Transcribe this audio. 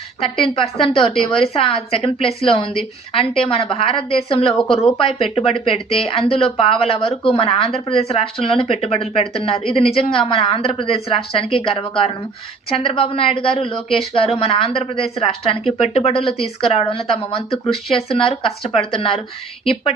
13% తోటి ఒరిస్సా సెకండ్ ప్లేస్లో ఉంది. అంటే మన భారతదేశంలో ఒక రూపాయి పెట్టుబడి పెడితే అందులో పావల వరకు మన ఆంధ్రప్రదేశ్ రాష్ట్రంలోనే పెట్టుబడులు పెడుతున్నారు. ఇది నిజంగా మన ఆంధ్రప్రదేశ్ రాష్ట్రానికి గర్వకారణం. చంద్రబాబు నాయుడు గారు, లోకేష్ గారు మన ఆంధ్రప్రదేశ్ రాష్ట్రానికి పెట్టుబడులు తీసుకురావడంలో తమ వంతు కృషి చేస్తున్నారు, కష్టపడుతున్నారు. ఇప్పటి.